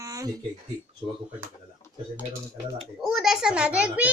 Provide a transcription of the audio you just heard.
ni Katie. So wag ko kayo mag-alala. Kasi meron nag-alala eh. Oh, there's another green.